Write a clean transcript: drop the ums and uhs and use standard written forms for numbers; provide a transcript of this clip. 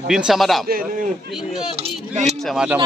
Binsa madam. Binsa madam.